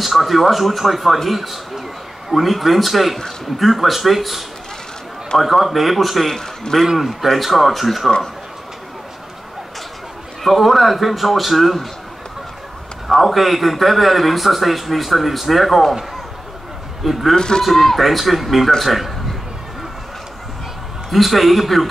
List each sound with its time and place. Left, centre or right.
0.0 s speech: centre
6.9 s speech: centre
10.4 s speech: centre
13.1 s speech: centre
17.0 s speech: centre
17.4 s speech: centre
17.6 s speech: centre
21.1 s a man's voice: centre